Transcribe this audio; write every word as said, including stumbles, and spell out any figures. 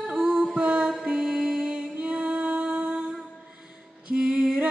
Upetinya. Kira.